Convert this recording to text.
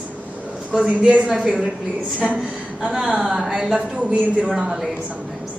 Of course, India is my favourite place. ஆனால் I love to be in Tiruvannamalai sometimes.